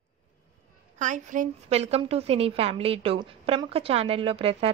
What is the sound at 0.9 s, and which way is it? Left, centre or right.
A woman's voice, right.